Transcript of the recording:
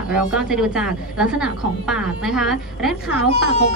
เราก็จะดูจากลักษณะของปากนะคะแรดขาวปากของ